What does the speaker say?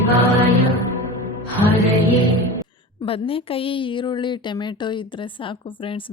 ಬದನೆಕಾಯಿ, ಈರುಳ್ಳಿ, ಟೊಮೆಟೊ ಇದ್ದರೆ ಸಾಕು ಫ್ರೆಂಡ್ಸ್.